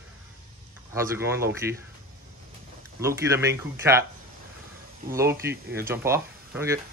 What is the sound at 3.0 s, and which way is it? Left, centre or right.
Speech, centre.